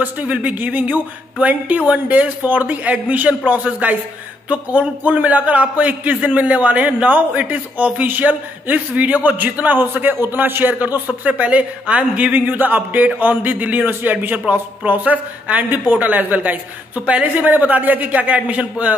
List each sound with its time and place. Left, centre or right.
0.0 s a man's voice: right